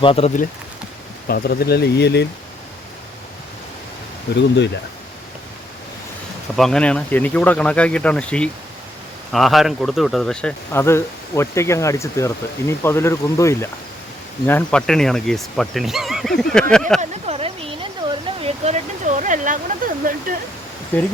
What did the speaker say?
പാത്രത്തിലല്ല, ഈ ഇലയിൽ ഒരു കുന്തുമില്ല. അപ്പോൾ അങ്ങനെയാണ് എനിക്കിവിടെ കണക്കാക്കിയിട്ടാണ് ഷീ ആഹാരം കൊടുത്തു വിട്ടത്. പക്ഷേ അത് ഒറ്റയ്ക്ക് അങ്ങ് അടിച്ച് തീർത്ത്. ഇനിയിപ്പോൾ അതിലൊരു കുന്തവും ഇല്ല. ഞാൻ പട്ടിണിയാണ് കേസ്, പട്ടിണി. വന്ന് കൊറേ മീനും തോരനും മെഴുക്കുപുരട്ടും ചോറും എല്ലാം കൂടെ തിന്നിട്ട്. ശരിക്കും.